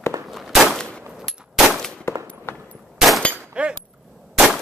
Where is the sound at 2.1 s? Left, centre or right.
Left.